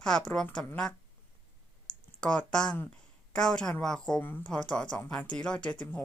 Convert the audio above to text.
ภาพรวมสำนัก ก่อตั้ง 9 ธันวาคม พ.ศ. 2476